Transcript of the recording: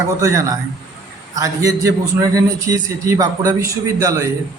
স্বাগত জানাই। আজকের যে প্রশ্নটি এনেছি সেটি বাঁকুড়া বিশ্ববিদ্যালয়ের।